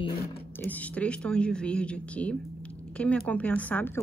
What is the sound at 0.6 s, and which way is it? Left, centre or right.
A woman's voice, centre.